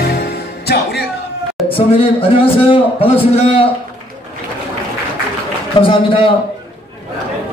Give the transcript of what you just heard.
자, 우리 선배님 안녕하세요. 반갑습니다. 감사합니다.